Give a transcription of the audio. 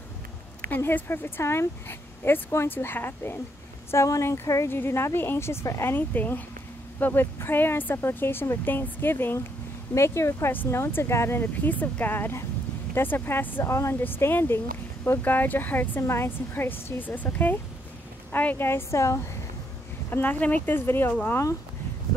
In His perfect time, it's going to happen. So I want to encourage you, do not be anxious for anything, but with prayer and supplication, with thanksgiving, make your requests known to God, and the peace of God that surpasses all understanding will guard your hearts and minds in Christ Jesus, okay? Alright guys, so I'm not going to make this video long.